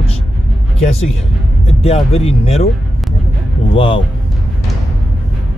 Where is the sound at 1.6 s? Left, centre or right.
Left.